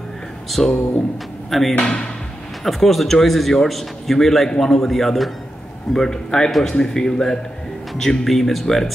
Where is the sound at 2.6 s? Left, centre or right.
Centre.